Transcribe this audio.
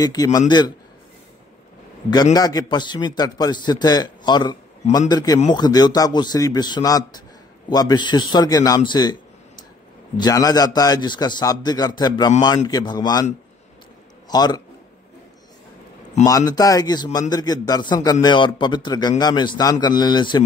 कि मंदिर गंगा के पश्चिमी तट पर स्थित है और मंदिर के मुख्य देवता को श्री विश्वनाथ व विश्वेश्वर के नाम से जाना जाता है, जिसका शाब्दिक अर्थ है ब्रह्मांड के भगवान। और मान्यता है कि इस मंदिर के दर्शन करने और पवित्र गंगा में स्नान करने से।